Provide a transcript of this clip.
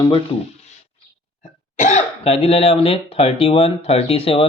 Number 2 काय दिलेलं आहे यामध्ये? 31, 37.